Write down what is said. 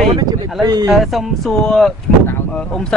ឥឡូវសូមសួរឈ្មោះអ៊ំ។